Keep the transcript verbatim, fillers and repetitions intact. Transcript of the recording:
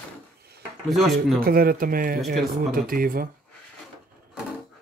Mas eu acho que não. A cadeira também é, é Eu acho que era separado. Rotativa.